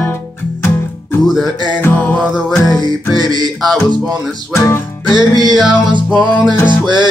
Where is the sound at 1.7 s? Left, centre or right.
Left.